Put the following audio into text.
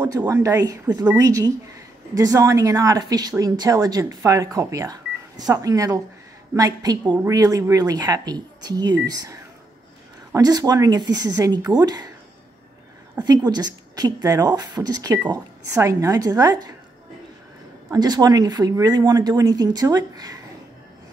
To one day with Luigi designing an artificially intelligent photocopier, something that'll make people really, really happy to use. I'm just wondering if this is any good. I think we'll just kick that off. We'll just kick off, say no to that. I'm just wondering if we really want to do anything to it.